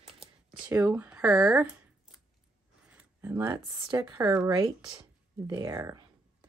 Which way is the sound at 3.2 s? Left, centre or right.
Centre.